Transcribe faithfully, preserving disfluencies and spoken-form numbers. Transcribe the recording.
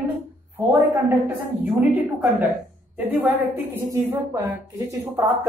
For a conductors and unity to conduct, यदि वह व्यक्ति किसी चीज में किसी चीज को प्राप्त।